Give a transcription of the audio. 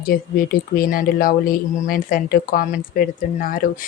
Just beauty queen and lovely moments అంటూ comments పెడుతున్నారు.